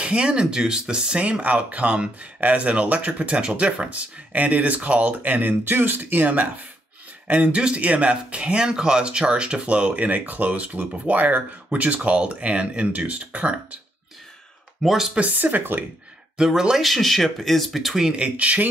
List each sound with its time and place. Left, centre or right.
0.0 s speech: right
14.8 s speech: centre
15.1 s speech: right
16.3 s speech: centre
16.8 s speech: centre
18.1 s speech: right